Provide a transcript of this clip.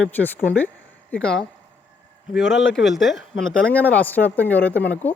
చేసుకోండి. ఇక వివరాల్లోకి వెళ్తే మన తెలంగాణ రాష్ట్ర వ్యాప్తంగా ఎవరైతే మనకు